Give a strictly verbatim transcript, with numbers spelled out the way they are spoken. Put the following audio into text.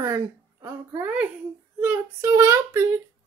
I'm crying. I'm so happy.